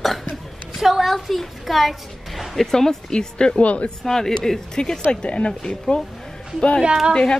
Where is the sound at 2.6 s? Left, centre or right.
Centre.